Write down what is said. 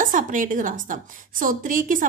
సపరేట్గా రాస్తాం. సో 3కి.